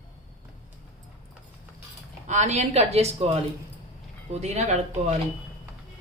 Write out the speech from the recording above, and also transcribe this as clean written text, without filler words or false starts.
Onion cut చేసుకోవాలి, పుదీనా కడుక్కోవాలి.